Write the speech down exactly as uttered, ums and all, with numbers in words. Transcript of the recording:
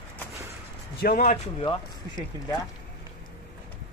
Camı açılıyor şu şekilde.